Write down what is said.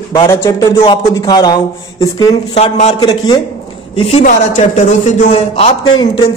12 chapter जो आपको दिखा रहा हूं, स्क्रीनशॉट मार के रखिए। इसी 12 चैप्टरों से जो है आपके एंट्रेंस।